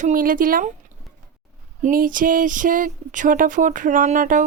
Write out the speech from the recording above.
মিলে দিলাম। নিচে এসে ছটাফট রান্নাটাও।